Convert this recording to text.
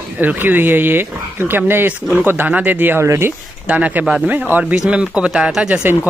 रुकी हुई है ये, क्योंकि हमने उनको दाना दे दिया ऑलरेडी, दाना के बाद में। और बीच में आपको बताया था जैसे इनको।